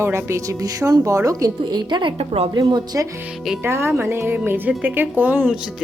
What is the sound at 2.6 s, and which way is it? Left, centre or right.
Speech, right.